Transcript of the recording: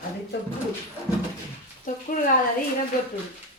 అది తొక్కుడు. తొక్కుడు కాదు, అది ఇరగొట్టుడు.